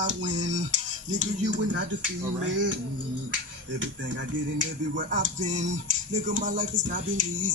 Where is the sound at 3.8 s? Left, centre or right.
Right.